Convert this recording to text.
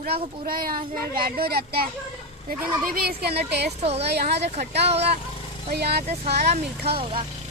पूरा का पूरा यहाँ से रेड हो जाता है, लेकिन अभी भी इसके अंदर टेस्ट होगा। यहाँ से खट्टा होगा और यहाँ से सारा मीठा होगा।